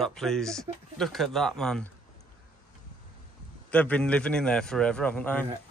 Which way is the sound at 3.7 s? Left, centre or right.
Centre.